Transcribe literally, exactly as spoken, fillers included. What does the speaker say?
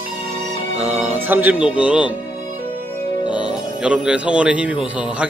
어, 삼 집 녹음 어, 여러분들의 성원에 힘입어서 하게.